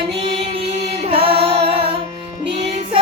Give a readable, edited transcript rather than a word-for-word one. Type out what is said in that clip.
নি নি ধা নি।